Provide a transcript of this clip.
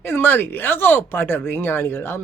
இந்த மாதிரி ஏகப்பட்ட விஞ்ஞானிகள்.